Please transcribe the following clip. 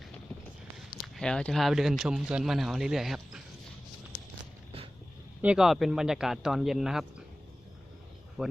เดี๋ยวจะพาไปเดินชมสวนมะนาวเรื่อยๆครับ นี่ก็เป็นบรรยากาศตอนเย็นนะครับ ฝน